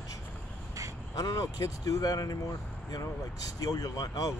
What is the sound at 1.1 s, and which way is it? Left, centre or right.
Speech, left.